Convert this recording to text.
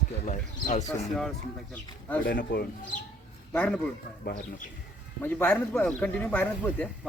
केला आळसून कड्यानं पळून. बाहेरनं पळून? बाहेरनं पळून. म्हणजे बाहेरनंच, कंटिन्यू बाहेरनंच पळते.